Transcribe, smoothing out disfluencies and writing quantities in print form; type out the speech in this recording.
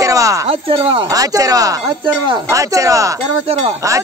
Cherva. Cherva. Cherva. Cherva. Cherva. Cherva. Cherva.